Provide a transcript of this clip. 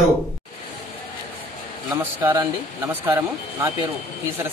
నమస్కారం అండి, నమస్కారము. నా పేరు పీసర.